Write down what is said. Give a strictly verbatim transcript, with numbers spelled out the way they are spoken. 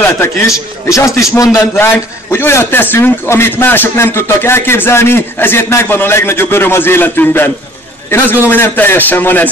Veletek is, és azt is mondanánk, hogy olyat teszünk, amit mások nem tudtak elképzelni, ezért megvan a legnagyobb öröm az életünkben. Én azt gondolom, hogy nem teljesen van ez.